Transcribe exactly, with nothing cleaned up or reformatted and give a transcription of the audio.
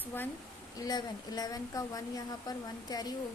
One eleven, eleven का one यहाँ पर वन कैरी हो।